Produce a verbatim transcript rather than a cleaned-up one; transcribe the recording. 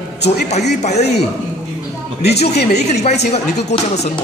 左一百右一百而已，你就可以每一个礼拜一千块，你就过这样的生活。